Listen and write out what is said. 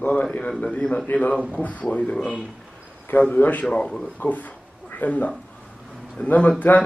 إلى الذين قيل لهم كفوا أيديكم، كادوا يشرعوا، كف امنع. إنما الثاني.